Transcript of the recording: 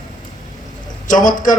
চমৎকার।